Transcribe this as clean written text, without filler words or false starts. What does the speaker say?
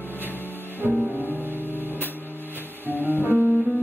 (no speech)